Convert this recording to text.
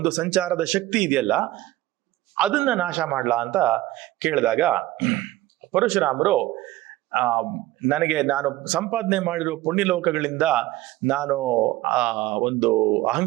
ಸಂಚಾರದ ಶಕ್ತಿ ಇದೆಯಲ್ಲ, ಅದನ್ನ ನಾಶ ಮಾಡ್ಲಾ ಅಂತ ಕೇಳಿದಾಗ ಪರಶುರಾಮರು, ನನಗೆ ನಾನು ಸಂಪಾದನೆ ಮಾಡಿರುವ ಪುಣ್ಯಲೋಕಗಳಿಂದ ನಾನು ಒಂದು.